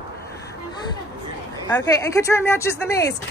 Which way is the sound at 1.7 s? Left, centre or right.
Centre.